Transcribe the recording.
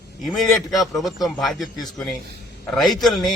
Immediate గా ప్రభుత్వం బాధ్యత తీసుకుని రైతుల్ని.